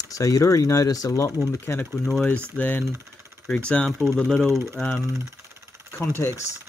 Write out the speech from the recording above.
So you'd already notice a lot more mechanical noise than, for example, the little Contax